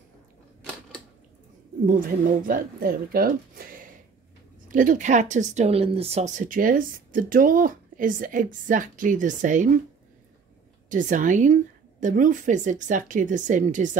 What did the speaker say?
Move him over. There we go. Little cat has stolen the sausages. The door is exactly the same design. The roof is exactly the same design.